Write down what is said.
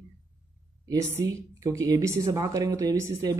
AC, क्योंकि ABC से भाग करेंगे तो ABC से।